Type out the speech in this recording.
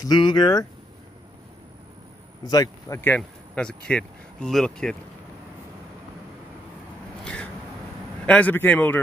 Luger. It's like, again, as a kid, little kid. As I became older